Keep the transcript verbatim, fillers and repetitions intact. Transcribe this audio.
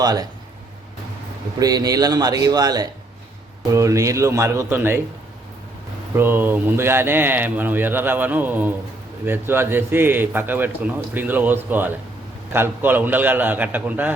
ఇప్పుడు ఈ నీళ్ళను మరిగివ్వాలి. ఇప్పుడు నీళ్లు మరుగుతున్నాయి. ఇప్పుడు ముందుగానే మనం ఎర్ర రవ్వను వెచ్చగా చేసి పక్కకు పెట్టుకున్నాం. ఇప్పుడు ఇందులో పోసుకోవాలి, కలుపుకోవాలి, ఉండలు కట్టకుండా.